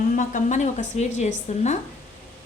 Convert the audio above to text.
కమ్మని ఒక స్వీట్ చేస్తున్నా.